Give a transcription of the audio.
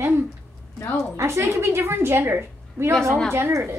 No. Actually, it could be different genders. We don't know what gender it is.